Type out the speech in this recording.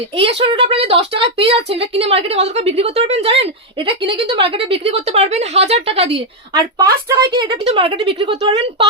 এই আইশ্যাডোটা আপনারা 10 টাকায় পেয়ে যাচ্ছেন, এটা কিনে মার্কেটে কত টাকা বিক্রি করতে পারবেন জানেন? এটা কিনে কিন্তু মার্কেটে বিক্রি করতে পারবেন 1000 টাকা দিয়ে। আর 5 টাকায় কিনে এটা কিন্তু মার্কেটে বিক্রি করতে পারবেন।